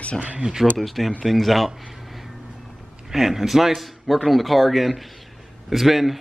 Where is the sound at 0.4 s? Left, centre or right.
Centre.